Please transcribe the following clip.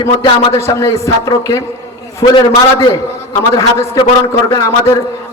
মধ্যে আমাদের সামনে এই ছাত্রকে ফুলের মালা দিয়ে আমাদের হাফেজকে বরণ করবেন আমাদের।